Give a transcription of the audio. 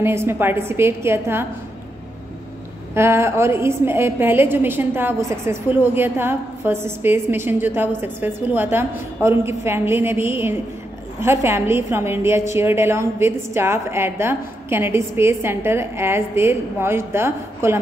ने इसमें पार्टिसिपेट किया था और इसमें पहले जो मिशन था वो सक्सेसफुल हो गया था। First space mission जो था वो सक्सेसफुल हुआ था और उनकी फैमिली ने भी, her family from India cheered along with staff at the Kennedy Space Center as they watched the.